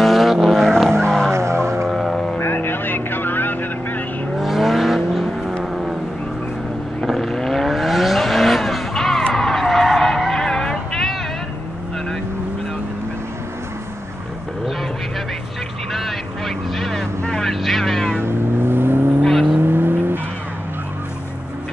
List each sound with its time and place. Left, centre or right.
0.0 s vehicle: centre
1.3 s music: right
1.9 s music: centre
2.4 s vehicle: left
4.4 s vehicle: centre
7.0 s vehicle: centre
15.9 s vehicle: centre
18.2 s vehicle: right
19.2 s vehicle: centre
19.6 s vehicle: right